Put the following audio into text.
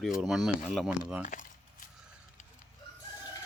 ஒரு மண், நல்ல மண் தான்.